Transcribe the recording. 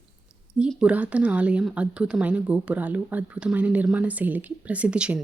ఈ పురాతన ఆలయం అద్భుతమైన గోపురాలు, అద్భుతమైన నిర్మాణ శైలికి ప్రసిద్ధి చెందింది.